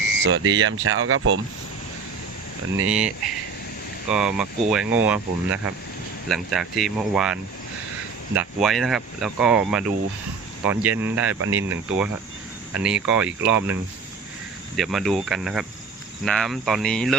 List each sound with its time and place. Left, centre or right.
0.1 s speech: right
2.8 s speech: centre
4.1 s speech: centre
8.4 s speech: centre
14.8 s speech: centre